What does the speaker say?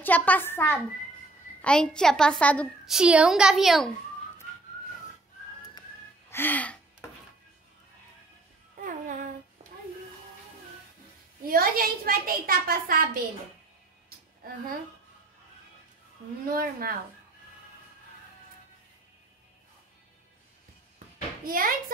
Tinha passado. A gente tinha passado Tião Gavião. E hoje a gente vai tentar passar a abelha. Uhum. Normal. E antes